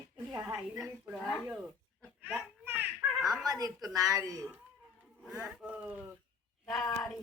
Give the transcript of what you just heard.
ఇప్పుడు అయ్యో. అమ్మ తిట్టున్నది. దారి.